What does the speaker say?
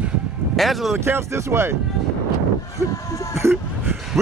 Angela, the camp's this way.